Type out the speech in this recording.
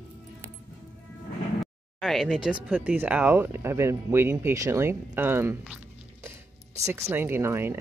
All right, and they just put these out. I've been waiting patiently. $6.99.